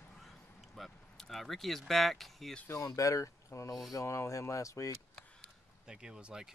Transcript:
But Ricky is back. He is feeling better. I don't know what's going on with him last week. I think it was like